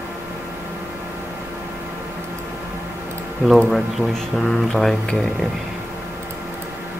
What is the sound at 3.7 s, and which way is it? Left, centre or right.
Speech, centre.